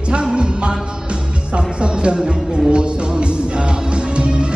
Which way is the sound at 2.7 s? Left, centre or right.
Right.